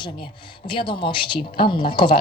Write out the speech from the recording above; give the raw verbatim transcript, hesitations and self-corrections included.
Rzymie. Wiadomości Anna Kowalczyk.